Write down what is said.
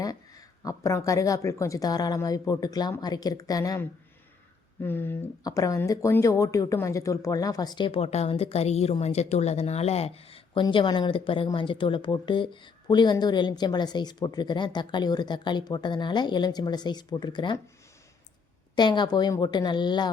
அப்புறம் கருகாப்பில் கொஞ்சம் தாராளமாகவே போட்டுக்கலாம், அரைக்கிறதுக்கு தானே. அப்புறம் வந்து கொஞ்சம் ஓட்டி விட்டு மஞ்சத்தூள் போடலாம். ஃபஸ்ட்டே போட்டால் வந்து கருகிரும் மஞ்சத்தூள். அதனால் கொஞ்சம் வணங்கினதுக்கு பிறகு மஞ்சத்தூளை போட்டு புளி வந்து ஒரு எலுமிச்சம்பழம் சைஸ் போட்டிருக்கிறேன். தக்காளி ஒரு தக்காளி போட்டதுனால எலுமிச்சம்பழம் சைஸ் போட்டிருக்கிறேன். தேங்காய் பூவையும் போட்டு நல்லா.